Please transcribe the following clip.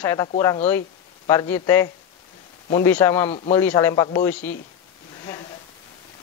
Eta kurang euy. Parji teh mun bisa mah meuli salempak beusi.